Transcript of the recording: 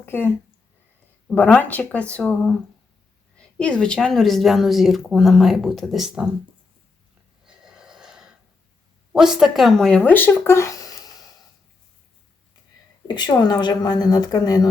Баранчика цього. І, звичайно, різдвяну зірку, вона має бути десь там. Ось така моя вишивка. Якщо вона вже в мене на тканину